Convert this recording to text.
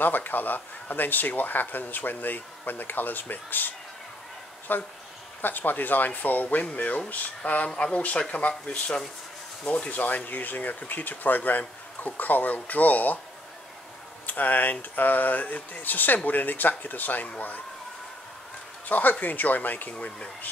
Another colour, and then see what happens when the colours mix. So that's my design for windmills. I've also come up with some more designs using a computer program called CorelDRAW, and it's assembled in exactly the same way. So I hope you enjoy making windmills.